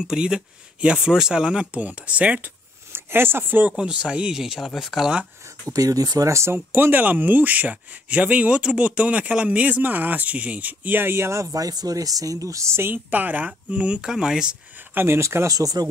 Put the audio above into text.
Comprida e a flor sai lá na ponta, certo? Essa flor, quando sair, gente, ela vai ficar lá o período de floração. Quando ela murcha, já vem outro botão naquela mesma haste, gente. E aí ela vai florescendo sem parar nunca mais, a menos que ela sofra algum.